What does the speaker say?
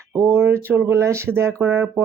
ওর চুলগুলা সিধা করার পর।